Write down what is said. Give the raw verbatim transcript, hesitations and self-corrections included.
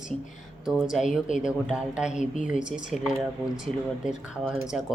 তো যাই হোক, এই দেখো ডালটা হেভি হয়েছে, ছেলেরা বলছিল ওদের খাওয়া হয়েছে।